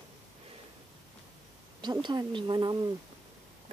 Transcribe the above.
Sometimes when I'm